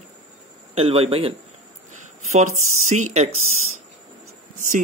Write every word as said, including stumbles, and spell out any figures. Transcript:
L Y by L. For C X, C.